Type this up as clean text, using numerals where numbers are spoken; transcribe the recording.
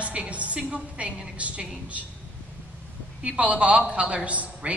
Asking a single thing in exchange. People of all colors,